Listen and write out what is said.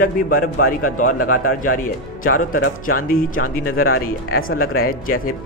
तक भी बर्फबारी का दौर लगातार जारी है। चारों तरफ चांदी ही चांदी नजर आ रही है। ऐसा लग रहा है जैसे।